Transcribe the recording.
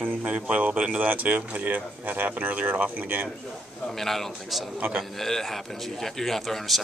Maybe play a little bit into that too, that you had happened earlier off in the game. I mean, I don't think so. Okay. I mean, it happens. You're going to throw an interception.